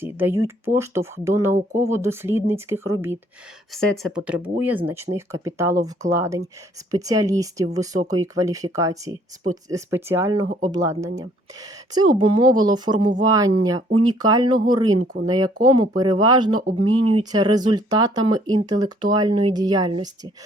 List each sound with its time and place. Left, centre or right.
0.0 s speech: centre
3.8 s speech: centre